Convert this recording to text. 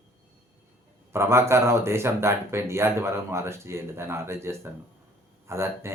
ప్రభాకర్ రావు దేశం దాటిపోయింది, ఇవాళ వరకు నువ్వు అరెస్ట్ చేయలేదు, ఆయన అరెస్ట్ చేస్తాను. అదట్నే.